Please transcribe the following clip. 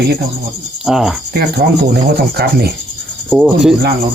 เฮ็ดเอาโลด แต่สองตัวนี่บ่ต้องกลับนี่ โอ้ ที่ ล่างเอา